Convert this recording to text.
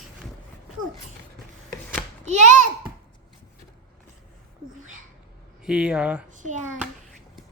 Put. 예. Here. Here.